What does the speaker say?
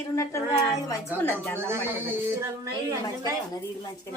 ఉన్నట్టుగా ఇది మంచిగా ఉన్నది గంధం పట్టు. చీరలు ఉన్నాయి, అన్ని ఉన్నాయి. ఇది మంచిగానే ఉన్నది, ఇది మంచిగానే.